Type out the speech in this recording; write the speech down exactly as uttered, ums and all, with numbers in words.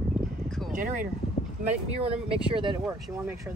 Cool. Generator. You want to make sure that it works. You want to make sure.